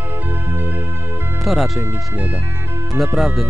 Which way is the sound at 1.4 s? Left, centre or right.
Centre.